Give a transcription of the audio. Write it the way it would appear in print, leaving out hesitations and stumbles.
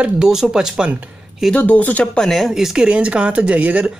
255, ये जो 256 है इसकी रेंज कहाँ तक जाएगी? अगर